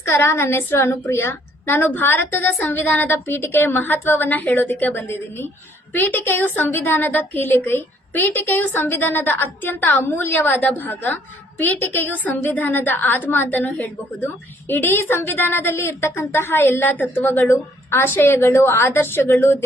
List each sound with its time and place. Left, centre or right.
0.0 s a woman's voice: left